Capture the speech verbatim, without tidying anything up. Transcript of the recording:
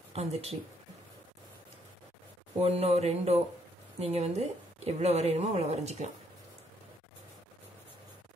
அந்த ட்ரீ. ஒன்றோ ரெண்டோ நீங்கள் வந்து எவ்வளோ வரையணுமோ அவ்வளோ வரைஞ்சிக்கலாம்.